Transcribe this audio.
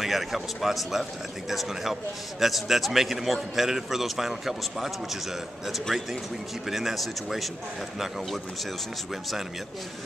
Got a couple spots left. I think that's going to help. That's making it more competitive for those final couple spots, which is that's a great thing if we can keep it in that situation. You have to knock on wood when you say those things because we haven't signed them yet.